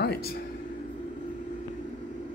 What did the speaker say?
Right.